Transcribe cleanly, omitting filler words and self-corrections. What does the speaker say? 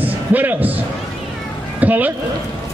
What else? Color.